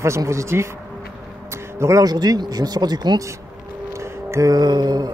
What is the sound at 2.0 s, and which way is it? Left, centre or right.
Speech, right.